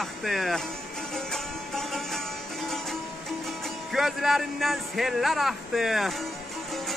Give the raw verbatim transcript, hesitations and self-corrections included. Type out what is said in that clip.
Axdı. Gözlərindən sellər axdı.